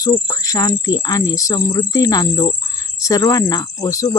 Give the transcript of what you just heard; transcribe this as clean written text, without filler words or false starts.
सुख, शांती आणि समृद्धी नांदो. सर्वांना वसुबारस.